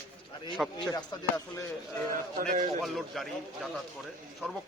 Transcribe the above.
আর এই রাস্তা দিয়ে আসলে অনেক ওভারলোড গাড়ি যাতায়াত করে। সর্বক্ষণ।